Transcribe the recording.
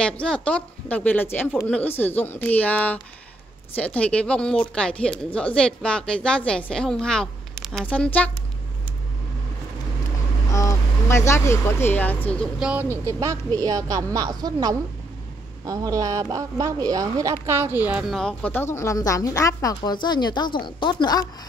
Đẹp rất là tốt, đặc biệt là chị em phụ nữ sử dụng thì sẽ thấy cái vòng một cải thiện rõ rệt và cái da dẻ sẽ hồng hào, săn chắc. Ngoài ra thì có thể sử dụng cho những cái bác bị cảm mạo sốt nóng, hoặc là bác bị huyết áp cao thì nó có tác dụng làm giảm huyết áp và có rất là nhiều tác dụng tốt nữa.